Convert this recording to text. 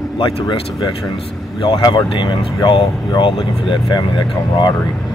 Like the rest of veterans, we all have our demons. We're all looking for that family, that camaraderie.